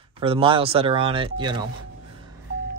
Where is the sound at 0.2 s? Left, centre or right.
Centre.